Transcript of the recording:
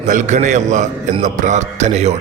നൽകണയല്ല എന്ന പ്രാർത്ഥനയോടെ.